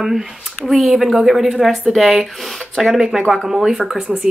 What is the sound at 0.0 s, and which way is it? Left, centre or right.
A woman's voice, centre.